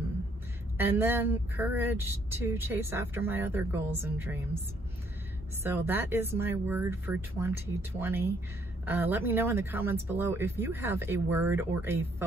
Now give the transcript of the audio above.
And then courage to chase after my other goals and dreams. So that is my word for 2020. Let me know in the comments below if you have a word or a